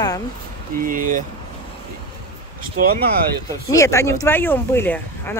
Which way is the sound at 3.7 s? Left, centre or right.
Centre.